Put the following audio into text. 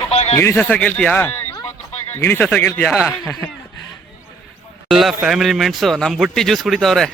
ಗಿಣಿ ಶಾಸ್ತ್ರ ಕೇಳ್ತೀಯಾ? ಗಿಣಿ ಶಾಸ್ತ್ರ ಕೇಳ್ತೀಯಾ? ಎಲ್ಲ ಫ್ಯಾಮಿಲಿ ಮೆಂಟ್ಸು ನಮ್ ಬುಟ್ಟಿ ಜ್ಯೂಸ್ ಕುಡಿತಾವ್ರೆ.